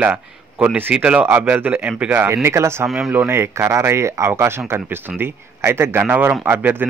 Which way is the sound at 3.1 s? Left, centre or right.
Right.